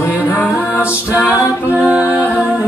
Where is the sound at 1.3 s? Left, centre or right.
Right.